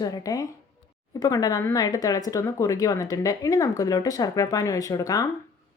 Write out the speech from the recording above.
വരട്ടെ. ഇപ്പോൾ കണ്ടോ, നന്നായിട്ട് തിളച്ചിട്ടൊന്ന് കുറുകി വന്നിട്ടുണ്ട്. ഇനി നമുക്കിതിലോട്ട് ശർക്കരപ്പാനി ഒഴിച്ചു കൊടുക്കാം.